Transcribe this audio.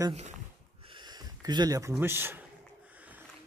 Güzel yapılmış.